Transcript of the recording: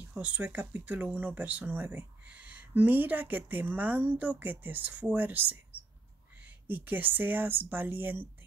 Josué capítulo 1, verso 9. Mira que te mando que te esfuerces y que seas valiente.